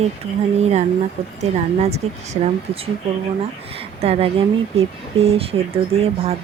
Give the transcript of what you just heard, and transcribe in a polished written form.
একটুখানি রান্না করতে। রান্না আজকে সেরকম কিছুই করব না। তার আগে আমি পেঁপে সেদ্ধ দিয়ে ভাত।